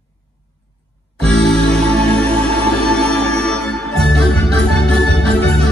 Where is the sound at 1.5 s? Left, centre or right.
Centre.